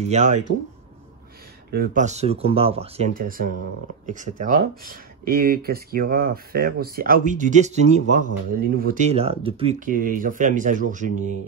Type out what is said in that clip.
Il y a et tout. Le pass de combat, voir si c'est intéressant, etc. Et qu'est-ce qu'il y aura à faire aussi? Ah oui, du Destiny, voir les nouveautés là. Depuis qu'ils ont fait la mise à jour, je n'ai